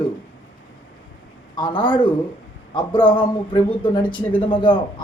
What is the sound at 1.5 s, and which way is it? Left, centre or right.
A man's voice, centre.